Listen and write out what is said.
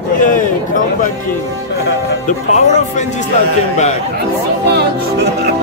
Yeah, come back in. The power of Venceslav came back. Not so much.